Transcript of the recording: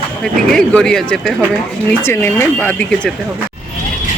এদিকেই গড়িয়া যেতে হবে, নিচে নেমে বাঁ দিকে যেতে হবে।